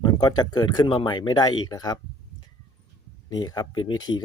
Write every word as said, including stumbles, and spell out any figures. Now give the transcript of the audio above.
มันก็จะเกิดขึ้นมาใหม่ไม่ได้อีกนะครับ นี่ครับเป็นวิธี